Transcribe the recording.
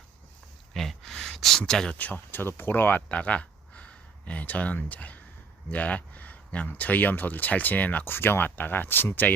예, 진짜 좋죠. 저도 보러 왔다가, 예, 저는 이제 그냥 저희 염소들 잘 지내나 구경 왔다가 진짜.